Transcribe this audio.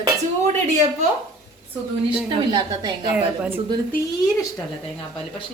ചൂടിടിയപ്പോ സുധുവിന് ഇഷ്ടമില്ലാത്ത തേങ്ങാപ്പാൽ. സുധുവിന് തീരെ ഇഷ്ടമല്ല തേങ്ങാപ്പാൽ. പക്ഷെ.